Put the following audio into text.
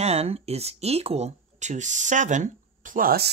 10 is equal to 7 plus